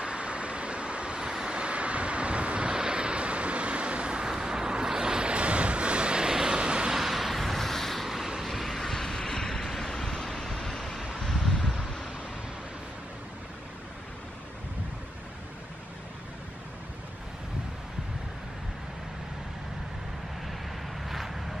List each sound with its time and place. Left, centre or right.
0.0 s vehicle: right
6.9 s vehicle: centre
9.6 s vehicle: centre
9.9 s vehicle: centre
10.2 s vehicle: centre
11.1 s wind: centre
21.1 s vehicle: centre